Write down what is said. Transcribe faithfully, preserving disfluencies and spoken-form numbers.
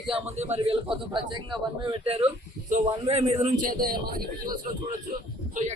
Jam ఉంది. మరి వీళ్ళ కోసం ప్రత్యేకంగా వన్ వే పెట్టారు. So one way మీద నుంచి అయితే మనకి విజువల్స్ లో చూడొచ్చు. సో.